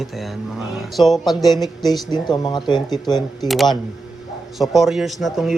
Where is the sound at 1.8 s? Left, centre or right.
Centre.